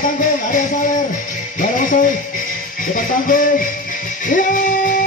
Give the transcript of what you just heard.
Panggung, ada saler, barongsai, depan panggung. Iya.